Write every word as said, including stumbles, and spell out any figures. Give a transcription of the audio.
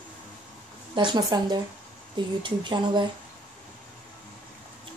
That's my friend there, the YouTube channel guy.